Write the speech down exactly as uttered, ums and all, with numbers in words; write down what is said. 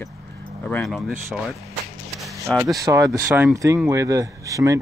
Around on this side. Uh, this side, the same thing where the cement